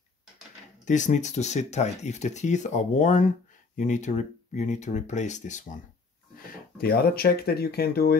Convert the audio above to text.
This needs to sit tight. If the teeth are worn, you need to replace this one. The other check that you can do